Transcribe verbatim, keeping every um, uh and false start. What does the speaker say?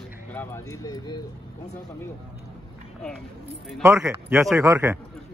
Graba, dile, dile, ¿cómo se llama tu amigo? Jorge, yo soy Jorge.